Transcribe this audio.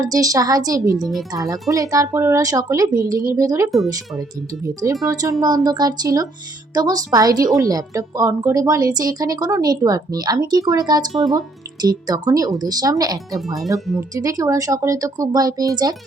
টর্চের সাহায্যে বিল্ডিং এর তালা খুলে তারপরে ওরা সকলে বিল্ডিং এর ভেতরে প্রবেশ করে, কিন্তু ভেতরে প্রচন্ড অন্ধকার ছিল। তখন স্পাইডি ওর ল্যাপটপ অন করে বলে যে এখানে কোনো নেটওয়ার্ক নেই, আমি কি করে কাজ করব। ঠিক তখনই ওদের সামনে একটা ভয়ানক মূর্তি দেখে ওরা সকলে তো খুব ভয় পেয়ে যায়।